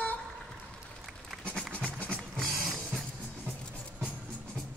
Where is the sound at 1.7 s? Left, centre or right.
Left.